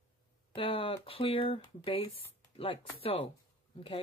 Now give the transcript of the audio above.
the clear base like so. Okay.